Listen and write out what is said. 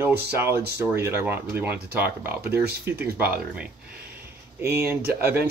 No solid story that I really wanted to talk about, but there's a few things bothering me. And eventually,